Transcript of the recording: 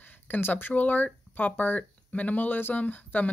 Conceptual art, pop art, minimalism,